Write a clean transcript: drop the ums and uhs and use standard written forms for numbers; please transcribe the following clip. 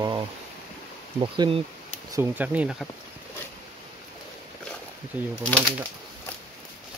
บ่ขึ้นสูงจากนี้นะครับ ก็จะอยู่ประมาณนี้ละ